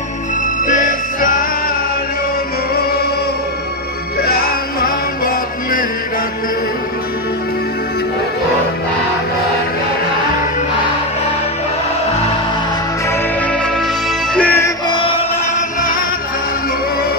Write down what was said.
Di senyummu yang membuat lidahku di bola matamu.